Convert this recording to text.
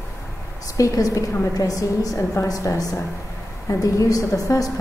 Speakers become addressees and vice versa, and the use of the first